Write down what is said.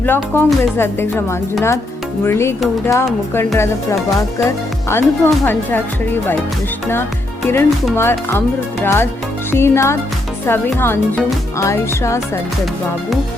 block Congress ಅಧ್ಯಕ್ಷ ಮಂಜುನಾಥ್, ಮುರಳೀಗೌಡ, ಮುಖಂಡರಾದ ಪ್ರಭಾಕರ್, ಅನುಪಮ ಪಂಚಾಕ್ಷರಿ, Y Krishna, Kiran Kumar, Amrit Raj, Srinath, Sabiha Anjum, Ayesha, Sajjad Babu,